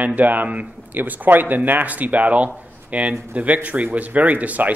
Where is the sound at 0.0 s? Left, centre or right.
Right.